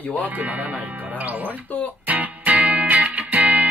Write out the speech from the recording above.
弱くならないから、割と。